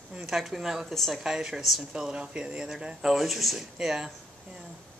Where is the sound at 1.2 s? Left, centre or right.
Centre.